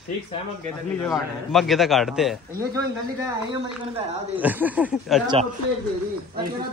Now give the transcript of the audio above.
ठीक से मग्गे तो काटते हैं। ये जो इंगल का है, ये अमेरिकन का है। अच्छा।